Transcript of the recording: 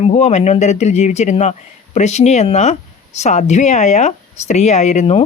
മന്വന്തരത്തിൽ ജീവിച്ചിരുന്ന പൃശ്നി എന്ന സാധ്വിയായ സ്ത്രീയായിരുന്നു.